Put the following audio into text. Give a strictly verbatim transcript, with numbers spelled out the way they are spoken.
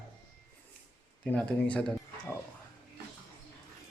Tingnan natin yung isa doon. Oh.